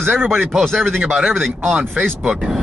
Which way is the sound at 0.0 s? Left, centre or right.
Right.